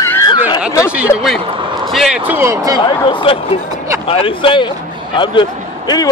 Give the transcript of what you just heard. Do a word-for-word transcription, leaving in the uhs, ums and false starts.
Yeah, I think she eating a wiener. She had two of them too. I ain't gonna say it. I didn't say it. I'm just anyway.